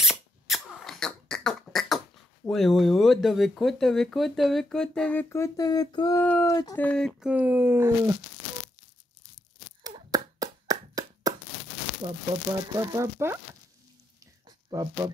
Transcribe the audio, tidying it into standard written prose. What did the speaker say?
اوئے ہوئے ہوئے، ادھر ویکھو، ادھر ویکھو، ادھر ویکھو، ادھر ویکھو، ادھر ویکھو، ادھر ویکھو۔ پاپا، پاپا، پاپا۔ پاپا۔